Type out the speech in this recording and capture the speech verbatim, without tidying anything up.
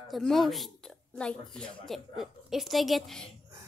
The most, like, the, if they get.